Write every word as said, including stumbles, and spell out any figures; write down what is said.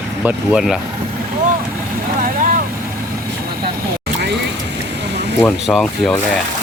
เบิดอวนล่ะ อวนสองเที่ยวแรก.